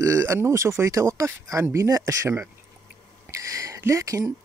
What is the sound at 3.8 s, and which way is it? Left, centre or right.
Speech, right.